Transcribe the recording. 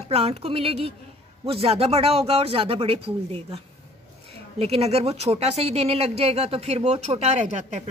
Plant को मिलेगी, वो ज़्यादा बड़ा होगा और ज़्यादा बड़े फूल देगा। लेकिन अगर वो छोटा सा ही देने लग जाएगा तो फिर वो छोटा रह जाता है।